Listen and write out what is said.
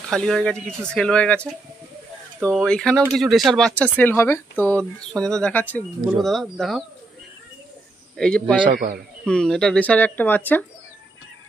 খালি হয়ে গেছে, কিছু সেল হয়ে গেছে। তো এখানেও কিছু রেশার বাচ্চা সেল হবে। তো সঞ্জয় দা দেখাচ্ছে, বলবো দাদা দেখাও। এই যে রেশার পায়রা। এটা রেশার একটা বাচ্চা।